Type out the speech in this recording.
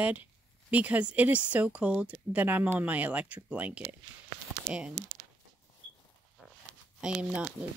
Because it is so cold that I'm on my electric blanket and I am not moving.